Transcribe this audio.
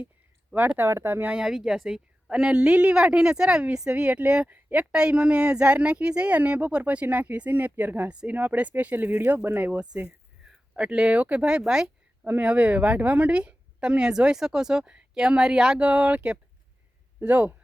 વાળતા વાળતા અમે અહીંયા આવી ગયા છે અને લીલી વાઢીને ચરાવવી છે, એટલે એક ટાઈમ અમે ઝાર નાખવી છે અને બપોર પછી નાખવી છે નેપિયર ઘાસ. એનો આપણે સ્પેશિયલ વિડીયો બનાવ્યો છે. એટલે ઓકે ભાઈ, બાય. અમે હવે વાઢવા માંડવી. તમને જોઈ શકો છો કે અમારી આગળ કે જો.